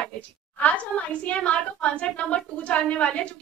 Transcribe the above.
आज हम ICMR का कॉन्सेप्ट नंबर 2 जानने वाले हैं, जो।